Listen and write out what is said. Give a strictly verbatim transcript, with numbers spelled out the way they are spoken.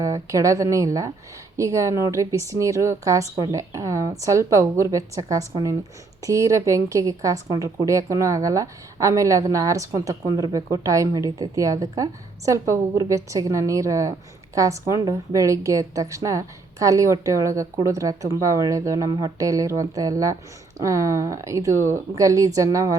ಕೆಡೋದನ್ನೇ ಇಲ್ಲ. ಈಗ ನೋಡಿರಿ, ಬಿಸಿ ನೀರು ಕಾಸ್ಕೊಂಡೆ, ಸ್ವಲ್ಪ ಉಗುರು ಬೆಚ್ಚ ಕಾಸ್ಕೊಂಡೀನಿ. ತೀರ ಬೆಂಕಿಗೆ ಕಾಸ್ಕೊಂಡ್ರೆ ಕುಡಿಯೋಕ್ಕೂ ಆಗಲ್ಲ, ಆಮೇಲೆ ಅದನ್ನು ಆರಿಸ್ಕೊತ ಕುಂದಿರಬೇಕು, ಟೈಮ್ ಹಿಡಿತೈತಿ. ಅದಕ್ಕೆ ಸ್ವಲ್ಪ ಉಗುರು ಬೆಚ್ಚಗಿನ ನೀರು ಕಾಸ್ಕೊಂಡು ಬೆಳಿಗ್ಗೆ ಎದ್ದ ತಕ್ಷಣ ಖಾಲಿ ಹೊಟ್ಟೆ ಒಳಗೆ ಕುಡಿದ್ರೆ ತುಂಬ ಒಳ್ಳೆಯದು. ನಮ್ಮ ಹೊಟ್ಟೆಯಲ್ಲಿರುವಂಥ ಎಲ್ಲ ಇದು ಗಲೀಜನ್ನು.